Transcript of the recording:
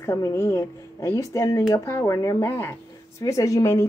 Coming in, and you standing in your power, and they're mad. Spirit says you may need